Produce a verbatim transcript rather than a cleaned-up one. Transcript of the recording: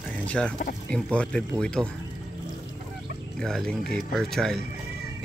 Ayan siya. Imported po ito. Galing kay Fairchild.